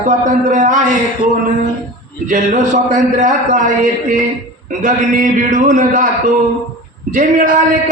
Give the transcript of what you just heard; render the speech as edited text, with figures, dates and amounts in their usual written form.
स्वातंत्र्य आहे कोण? जल्लोष स्वातंत्र्याचा येते गगनी भिडून जातो. जे मिळाले.